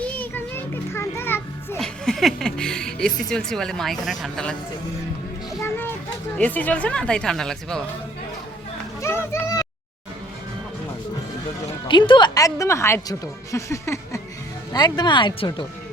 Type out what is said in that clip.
এখানে ঠান্ডা লাগছে। এসি চলছে বলে মা, এখানে ঠান্ডা লাগছে। এখানে এটা। এসি চলছে না, তাই ঠান্ডা লাগছে বাবা। কিন্তু একদম হাইট ছোট, একদম হাইট ছোট।